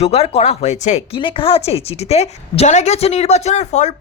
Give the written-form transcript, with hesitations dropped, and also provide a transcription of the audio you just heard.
জোগাড় করা হয়েছে। কি লেখা আছে এই চিঠিতে? জানা গেছে, নির্বাচনের ফল